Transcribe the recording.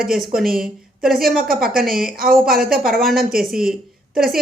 చేసుకొని తులసి మొక్క పక్కనే ఆవు పాలతో పరవాన్నం చేసి తులసి.